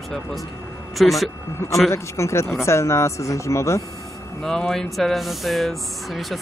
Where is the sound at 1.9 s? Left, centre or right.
Left.